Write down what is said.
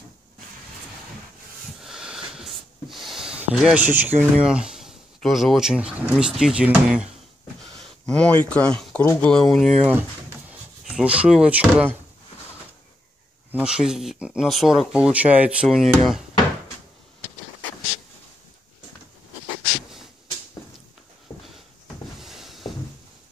Ящички у нее тоже очень вместительные. Мойка круглая у нее. Сушилочка на 40 получается у нее.